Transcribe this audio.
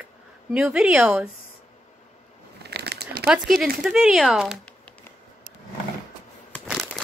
New videos. Let's get into the video.